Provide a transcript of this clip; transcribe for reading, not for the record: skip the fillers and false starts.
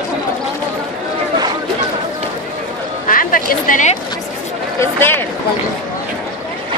عندك اسدالات، اسدال.